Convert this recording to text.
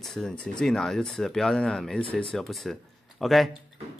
吃，你吃，你自己拿来就吃了，不要在那每次吃一吃又不吃。OK。